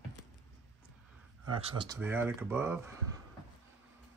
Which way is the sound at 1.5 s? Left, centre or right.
Centre.